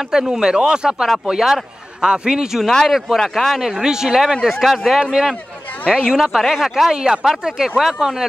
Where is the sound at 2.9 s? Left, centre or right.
Centre.